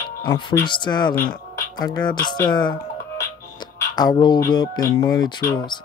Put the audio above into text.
I'm freestyling. I got the style. I rolled up in money trucks.